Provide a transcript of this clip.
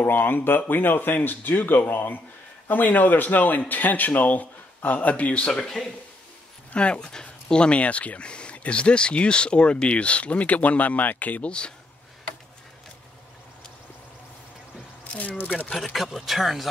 Wrong, but we know things do go wrong, and we know there's no intentional abuse of a cable. All right, well, let me ask you, is this use or abuse? Let me get one of my mic cables. And we're going to put a couple of turns